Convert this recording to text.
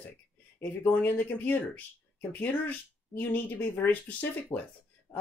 If you're going into computers, you need to be very specific with.